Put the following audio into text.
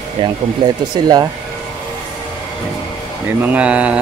Ayan, kompleto sila. Ayan. May mga